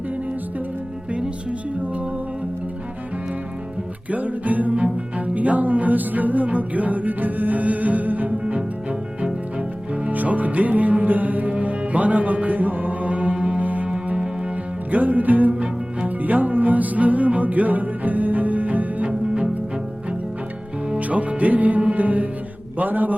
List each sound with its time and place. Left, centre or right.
4.1 s music: right
8.4 s music: right
10.1 s music: right
13.7 s music: right
15.5 s music: right
16.0 s music: right
19.0 s music: right
21.1 s music: right
22.8 s a man's voice: right